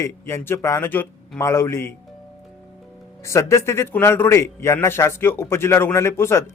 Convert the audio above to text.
यांची प्राणज्योत माळवली. सद्यस्थितीत कुणाल रोडे यांना शासकीय उपजिल्हा रुग्णालय पुसद.